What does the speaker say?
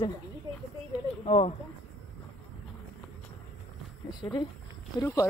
हो, यसरी रुखहरू।